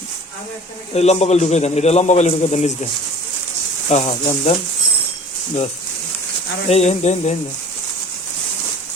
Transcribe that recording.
এই লম্বা বেল ঢুকে দেন, এটা লম্বা বেল ঢুকে দেন নিচ দেন। হ্যাঁ হ্যাঁ, দেন দেন, ব্যাস। এই দেন দেন দেন।